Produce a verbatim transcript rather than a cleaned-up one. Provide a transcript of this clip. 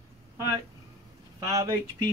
All right, five H P.